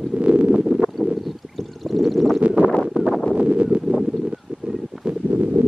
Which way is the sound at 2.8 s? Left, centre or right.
Centre.